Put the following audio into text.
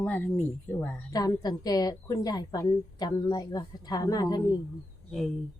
มาทางนี้คือว่า ตามตั้งแต่คุณยายฝันจำไว้ว่าคาถามาทางนี้ เออ